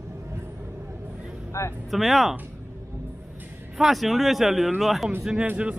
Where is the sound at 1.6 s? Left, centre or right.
Left.